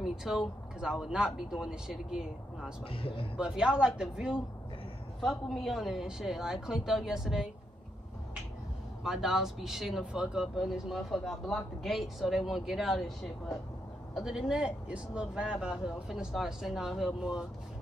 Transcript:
Me too, because I would not be doing this shit again. No, it's fine. But if y'all like the view, fuck with me on it and shit. Like, I cleaned up yesterday. My dogs be shitting the fuck up on this motherfucker. I blocked the gate so they won't get out and shit. But other than that, it's a little vibe out here. I'm finna start sitting out here more.